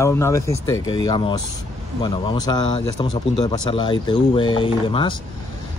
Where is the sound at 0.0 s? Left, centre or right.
Centre.